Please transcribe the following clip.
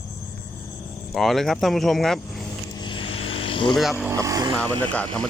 ต่อเลยครับท่านผู้ชมครับ ดูนะครับกับทุ่งนาบรรยากาศธรรม